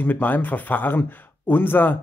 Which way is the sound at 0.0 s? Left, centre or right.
Left.